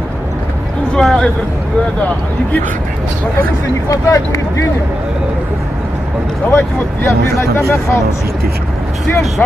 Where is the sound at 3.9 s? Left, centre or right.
Left.